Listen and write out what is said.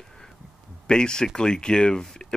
basically give.